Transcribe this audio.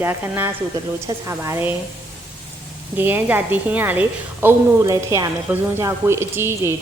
ခဏဆိုသလိုချက်စားပါတယ်။ဒီကကြဒီဟင်းကလေအုံတို့လည်းထည့်ရမယ်ပဇွန်ကြောက်ကွေးအကြီးတွေ။